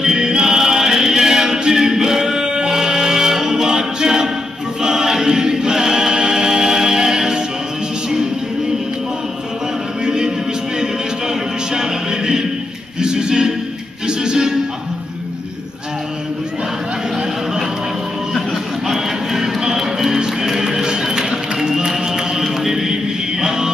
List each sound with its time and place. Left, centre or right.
0.0 s choir: centre
1.7 s music: centre
4.8 s choir: centre
10.0 s music: right
18.3 s music: centre
21.1 s music: right
23.4 s music: right